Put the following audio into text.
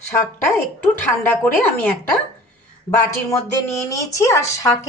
শাকটা একটু ঠান্ডা করে আমি একটা বাটির মধ্যে নিয়ে নিয়েছি। আর শাকের